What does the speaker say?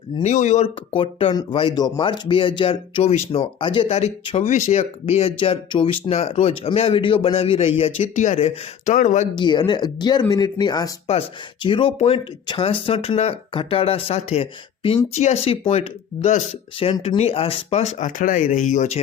New York cotton વાયદો March 2024નો આજે તારીખ 26/1/2024ના રોજ અમે આ વિડીયો બનાવી રહ્યા છીએ ત્યારે 3 વાગ્યે અને 11 મિનિટની આસપાસ 0.66ના ઘટાડા સાથે 85.10 સેન્ટની આસપાસ અથડાઈ રહ્યો છે.